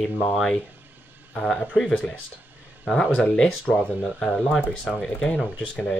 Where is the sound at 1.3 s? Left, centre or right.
Centre.